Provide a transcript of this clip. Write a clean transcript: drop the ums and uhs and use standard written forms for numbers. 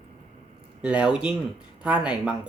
แล้วยิ่งถ้าในบาง